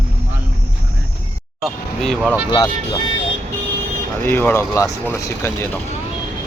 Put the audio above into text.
20 વાળો ગ્લાસ પીવા. 20 વાળો ગ્લાસ બોલો શિકંજીનો.